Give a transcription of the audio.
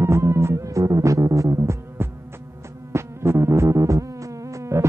(no speech)